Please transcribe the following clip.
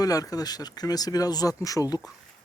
Böyle arkadaşlar, kümesi biraz uzatmış olduk.